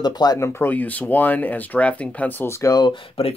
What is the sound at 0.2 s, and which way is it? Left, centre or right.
Speech, left.